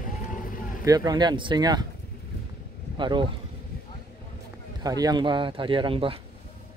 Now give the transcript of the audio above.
Biaprangde an·senga aro tariangba, tariarangba.